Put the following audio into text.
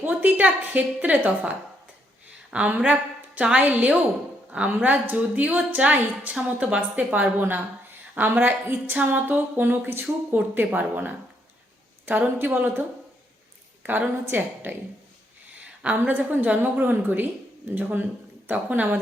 প্রতিটা ক্ষেত্রে তফাৎ। আমরা চাইলেও, আমরা যদিও চাই ইচ্ছা মতো বাঁচতে পারবো না, আমরা ইচ্ছা মতো কোনো কিছু করতে পারবো না। কারণ কি বলতো? কারণ হচ্ছে একটাই, আমরা যখন জন্মগ্রহণ করি, তখন আমাদের।